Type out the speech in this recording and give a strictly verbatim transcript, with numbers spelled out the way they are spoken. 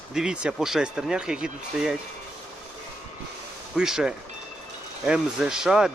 Дивіться по шестернях, які тут стоять. Пише М З Ш.